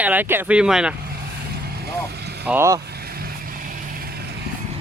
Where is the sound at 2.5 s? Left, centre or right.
Centre.